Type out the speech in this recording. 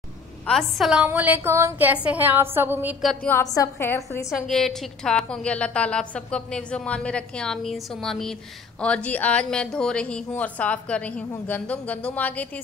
अस्सलामुअलैकुम, कैसे हैं आप सब? उम्मीद करती हूँ आप सब खैर खैरियत होंगे, ठीक ठाक होंगे। अल्लाह ताला आप सबको अपने ज़मान में रखें, आमीन सुम आमीन। और जी आज मैं धो रही हूँ और साफ़ कर रही हूँ गंदम। गंदम आ गई थी।